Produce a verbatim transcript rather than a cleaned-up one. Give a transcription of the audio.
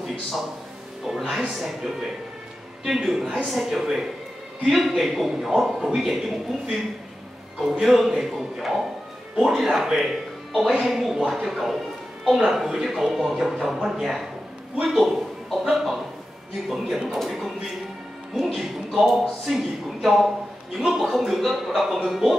Việc xong, cậu lái xe trở về. Trên đường lái xe trở về, ký ức ngày còn nhỏ trỗi dậy như một cuốn phim. Cậu nhớ ngày còn nhỏ, bố đi làm về, ông ấy hay mua quà cho cậu. Ông làm ngựa cho cậu bò vòng vòng quanh nhà. Cuối tuần, ông rất bận, nhưng vẫn dẫn cậu đi công viên. Muốn gì cũng có, xin gì cũng cho. Những lúc mà không được, cậu đập vào ngực bố.